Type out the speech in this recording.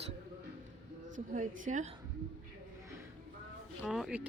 Słuchajcie. O, i